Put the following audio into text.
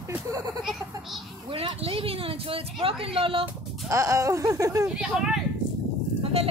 We're not leaving until it's broken, Lolo. Uh-oh. Hit it hard. Ándale.